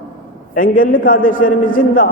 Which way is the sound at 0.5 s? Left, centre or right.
Left.